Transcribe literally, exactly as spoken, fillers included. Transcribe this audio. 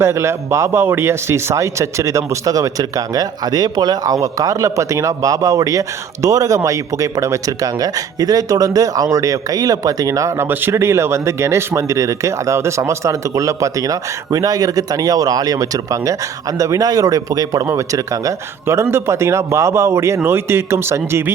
பேக்கில் பாபாவுடைய ஸ்ரீ சாய் சச்சரிதம் புஸ்தகம் வச்சுருக்காங்க. அதே போல் அவங்க காரில் பார்த்தீங்கன்னா பாபாவுடைய துவாரகாமாயி புகைப்படம் வச்சுருக்காங்க. இதனைத் தொடர்ந்து அவங்களுடைய கையில் பார்த்தீங்கன்னா நம்ம ஷிரடியில் வந்து கணேஷ் மந்திர் இருக்குது. அதாவது சமஸ்தானத்துக்குள்ளே பார்த்தீங்கன்னா விநாயகருக்கு தனியாக ஒரு ஆலயம் வச்சுருப்பாங்க. அந்த விநாயகருடைய புகைப்படமும் வச்சுருக்காங்க. தொடர்ந்து பார்த்தீங்கன்னா பாபாவுடைய நோய் தீர்க்கும் சஞ்சீவி.